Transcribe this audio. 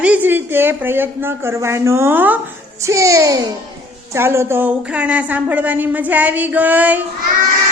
આવી જ રીતે પ્રયત્ન કરવાનો છે. ચાલો, તો ઉખાણા સાંભળવાની મજા આવી ગઈ.